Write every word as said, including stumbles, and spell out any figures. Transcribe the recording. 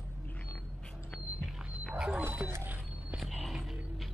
Come on, come on.